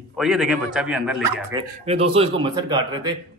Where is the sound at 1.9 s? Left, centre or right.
Centre.